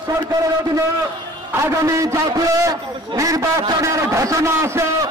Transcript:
সরকারের অধীনে আগামী জাতীয় নির্বাচনের ঘোষণা আছে।